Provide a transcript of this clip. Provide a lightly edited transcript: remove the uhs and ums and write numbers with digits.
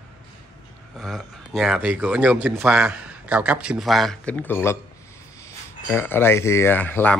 Nhà thì cửa nhôm Xingfa, cao cấp Xingfa, kính cường lực. Ở đây thì làm.